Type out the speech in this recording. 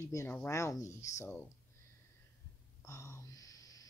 Been around me. So,